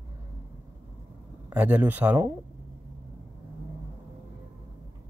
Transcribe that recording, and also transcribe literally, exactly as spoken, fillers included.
هذا le salon.